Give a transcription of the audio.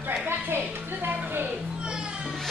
Right, back cave. To the back cave.